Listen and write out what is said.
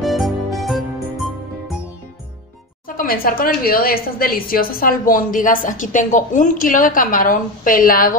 Vamos a comenzar con el video de estas deliciosas albóndigas. Aquí tengo un kilo de camarón pelado.